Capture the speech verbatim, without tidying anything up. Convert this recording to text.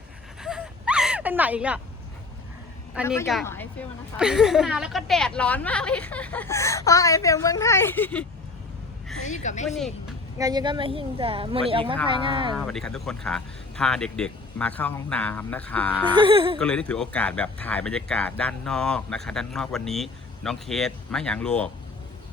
เป็นไหนอีกแล้วอันนี้กะ หอไอเฟลนะคะมาแล้วก็แดดร้อนมากเลยค่ะ หอไอเฟลเมืองไทย แล้วอยู่กับแม่ มื้อนี้ งานอยังก็มาหิงจ้ะมื้อนี้ออกมาถ่ายงาน สวัสดีค่ะทุกคนค่ะ พาเด็กๆมาเข้าห้องน้ำนะคะ ก็เลยได้ถือโอกาสแบบถ่ายบรรยากาศด้านนอกนะคะ ด้านนอกวันนี้น้องเคสมาอย่างโลก